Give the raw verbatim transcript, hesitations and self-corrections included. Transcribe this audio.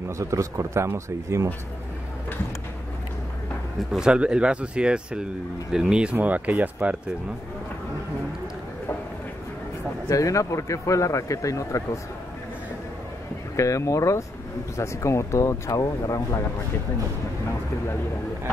Nosotros cortamos e hicimos. O sea, el, el brazo sí es el, el mismo, aquellas partes, ¿no? Uh-huh. ¿Se adivina por qué fue la raqueta y no otra cosa? Porque de morros, pues así como todo chavo, agarramos la raqueta y nos imaginamos que es la lira.